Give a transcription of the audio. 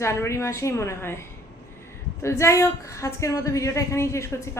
জানুয়ারি মাসেই মনে হয়। তো যাই হোক, আজকের মতো ভিডিওটা এখানেই শেষ করছি।